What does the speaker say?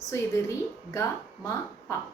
So இது ரி க மா பா.